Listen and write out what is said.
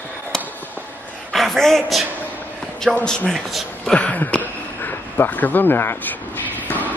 Have it! John Smith. Back of the net.